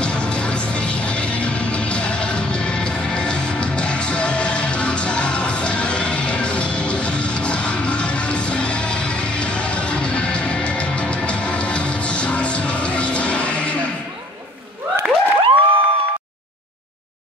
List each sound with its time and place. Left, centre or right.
0.0 s music: left